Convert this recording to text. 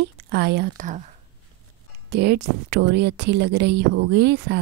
आया था। Kids, story अच्छी लग रही होगी।